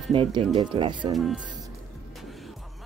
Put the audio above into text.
Made doing these lessons.